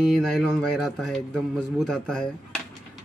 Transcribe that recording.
Nylon wire आता है, एकदम मजबूत आता है।